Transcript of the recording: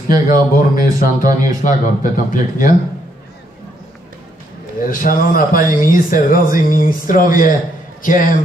Burmistrz Antoni Szlagor. Pytam pięknie. Szanowna Pani Minister, drodzy ministrowie, chciałem